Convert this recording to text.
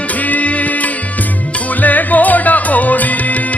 फुले गोड ओली.